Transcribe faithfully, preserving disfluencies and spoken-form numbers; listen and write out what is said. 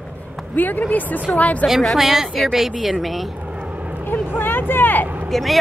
We are gonna be sister wives of Implant your baby in me. Implant it! Give me